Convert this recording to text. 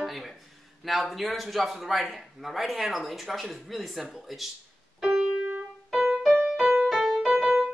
Anyway, now then you're going to switch off to the right hand. And the right hand on the introduction is really simple. It's.